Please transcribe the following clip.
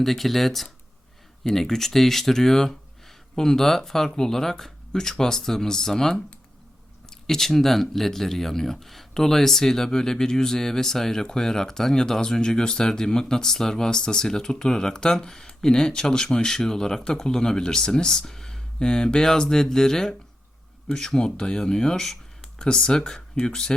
Öndeki led yine güç değiştiriyor. Bunda farklı olarak 3 bastığımız zaman içinden ledleri yanıyor. Dolayısıyla böyle bir yüzeye vesaire koyaraktan ya da az önce gösterdiğim mıknatıslar vasıtasıyla tutturaraktan yine çalışma ışığı olarak da kullanabilirsiniz. Beyaz ledleri 3 modda yanıyor. Kısık, yüksek.